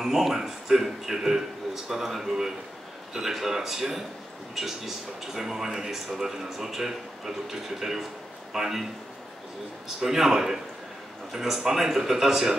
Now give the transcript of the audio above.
Moment w tym, kiedy składane były te deklaracje uczestnictwa czy zajmowania miejsca w Radzie Nadzorczej, według tych kryteriów pani spełniała je. Natomiast pana interpretacja